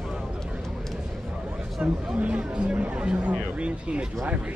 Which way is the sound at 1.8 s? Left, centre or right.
Right.